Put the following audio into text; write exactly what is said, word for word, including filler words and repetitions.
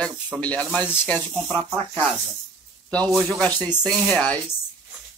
Para os familiares, mas esquece de comprar para casa. Então hoje eu gastei cem reais.